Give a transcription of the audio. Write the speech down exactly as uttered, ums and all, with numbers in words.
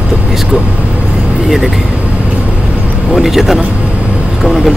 तो इसको ये देखें, वो नीचे था ना, उसको हमने।